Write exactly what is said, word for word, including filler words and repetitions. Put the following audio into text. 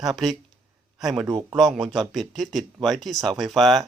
ท่าพริก ให้มาดูกล้องวงจรปิดที่ติดไว้ที่เสาไฟฟ้า